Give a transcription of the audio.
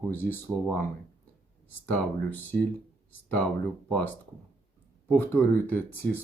Зі словами: "Ставлю сіль, ставлю пастку". Повторюйте ці.